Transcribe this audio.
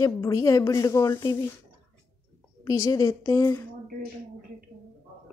ये बढ़िया है बिल्ड क्वालिटी भी। पीछे देखते हैं।